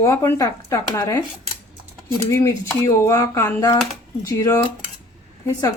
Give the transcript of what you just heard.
ओवा पण टाकणार आहे. हिरवी मिरची, ओवा, कांदा, जिरं हे सगळं.